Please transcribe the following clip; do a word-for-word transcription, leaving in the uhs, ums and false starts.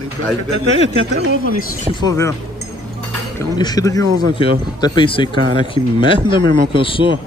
Aí tem até, tem até ovo nisso, se for ver, ó. Tem um mexido de ovo aqui, ó. Até pensei, cara, que merda, meu irmão, que eu sou.